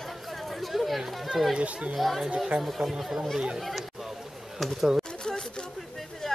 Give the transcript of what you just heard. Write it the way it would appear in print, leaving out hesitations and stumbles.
Bu tarafa geçtiğim bence kaymakamlığa falan oraya gerek. Bu tarafa. Amatör Spor Kulüpleri.